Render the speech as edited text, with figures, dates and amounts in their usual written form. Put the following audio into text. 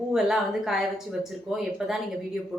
பூவெல்லாம் வந்து காய வச்சு வச்சுருக்கோம். எப்போ தான் நீங்கள் வீடியோ.